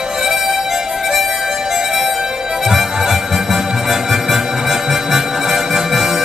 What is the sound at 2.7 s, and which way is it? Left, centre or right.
Music, centre.